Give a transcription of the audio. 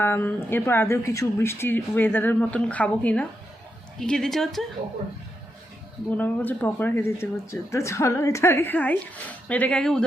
এরপর আদেও কিছু বৃষ্টির ওয়েদারের মতন খাবো কি না। কী খেতে ইচ্ছে হচ্ছে? বোন আবার বলছে পকোড়া খেতে ইচ্ছে করছে। তো চলো এটা আগে খাই, এটাকে আগে।